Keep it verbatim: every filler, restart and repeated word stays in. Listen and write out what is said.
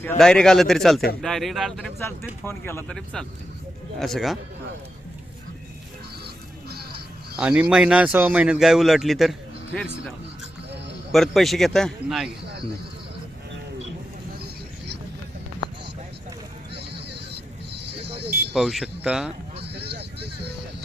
Direct आलं तरी चालतंय? डायरेक्ट आलं तरी चालतंय, फोन केला तरी चालतंय. असं का? आणि महिना सव्वा महिन्यात गाय उलटली तर? फेर सीधा. परत पैसे घेता? नाही. नाही. पाहू शकता.